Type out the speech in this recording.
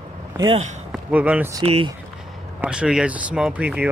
Yeah, we're gonna see. I'll show you guys a small preview.